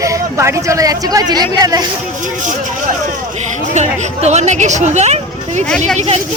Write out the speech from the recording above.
বাড়ি চলে যাচ্ছি। কই জিলিপিটা দেখ। তোমার নাকি সুগার, তুমি জিলিপি খাচ্ছ?